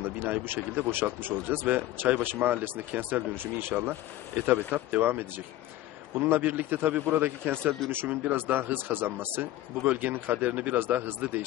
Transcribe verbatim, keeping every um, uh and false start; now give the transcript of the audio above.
Binayı bu şekilde boşaltmış olacağız ve Çaybaşı Mahallesi'ndeki kentsel dönüşüm inşallah etap etap devam edecek. Bununla birlikte tabii buradaki kentsel dönüşümün biraz daha hız kazanması, bu bölgenin kaderini biraz daha hızlı değiştirmesi.